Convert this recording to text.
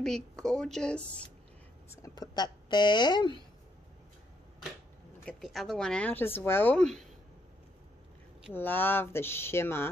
Be gorgeous. So I put that there. Get the other one out as well. Love the shimmer.